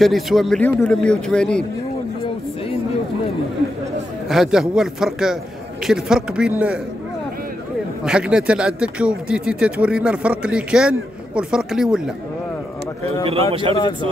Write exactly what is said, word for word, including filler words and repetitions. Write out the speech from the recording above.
كان يسوى مليون ولا مية وثمانين؟ مليون مية وتسعين مية وثمانين. هذا هو الفرق، كاين الفرق بين لحقنا حتى لعندك وبديتي تتورينا الفرق اللي كان والفرق اللي ولا. راه كاين.